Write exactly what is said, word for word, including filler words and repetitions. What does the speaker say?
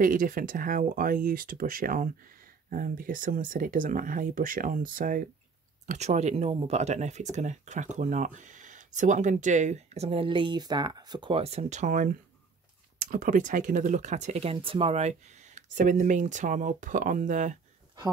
Completely different to how I used to brush it on, um, because someone said it doesn't matter how you brush it on. So I tried it normal, but I don't know if it's gonna crack or not. So what I'm gonna do is I'm gonna leave that for quite some time. I'll probably take another look at it again tomorrow. So in the meantime, I'll put on the